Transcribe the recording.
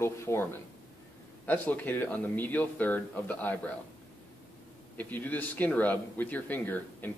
Foramen. That's located on the medial third of the eyebrow. If you do this skin rub with your finger and